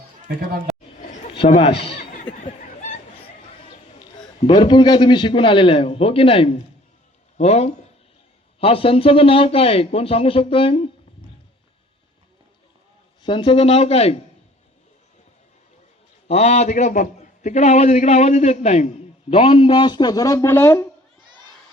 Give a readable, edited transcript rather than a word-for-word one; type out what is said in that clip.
एखादा. शबाश. भरपूर काय तुम्ही शिकून आलेले आहे, हो की नाही? हो. हा संस्थेचं नाव काय, कोण सांगू शकतोय? संस्थेचं नाव काय? हा, तिकडे आवाज येत नाही. Don Bosco. जोरात बोला.